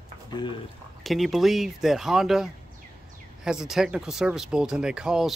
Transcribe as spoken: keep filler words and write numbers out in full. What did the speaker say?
Good. Can you believe that Honda has a technical service bulletin that calls